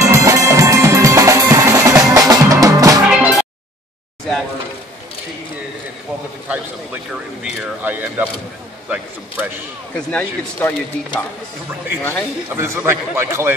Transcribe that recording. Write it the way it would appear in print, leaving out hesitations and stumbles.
Exactly. Chicken and 12 different types of liquor and beer, I end up with like some fresh. Because now you can start your detox. Right? I mean, this is like my cleanse.